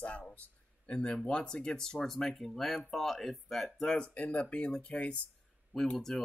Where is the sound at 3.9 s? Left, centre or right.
Left.